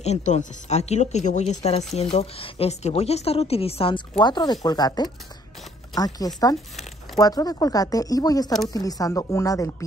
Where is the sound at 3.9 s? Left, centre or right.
Left.